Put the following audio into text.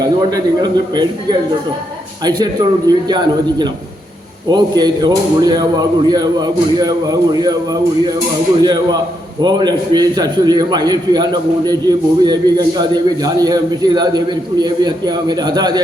അതുകൊണ്ട് നിങ്ങളൊന്ന് പേടിപ്പിക്കരുത് കേട്ടോ. ഐശ്വര്യത്തോട് ജീവിക്കാൻ അനുവദിക്കണം. ഓക്കെ. ഓം ഗുളിയവ ഗുളിയവ ഗുളിയവ ഗുളിയവ ഗുളിയവ ഗുളിയവ. ഓം ലക്ഷ്മി സരസ്വതി മഹേശ്വരി അന്നപൂർണേശ്വരി ഭൂമിദേവി ഗംഗാദേവി ജാനകി സീതാദേവി രുക്മിണി അത്യാമി രാധാദേവി.